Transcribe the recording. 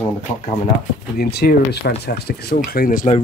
On the clock coming up, but the interior is fantastic. It's all clean. There's no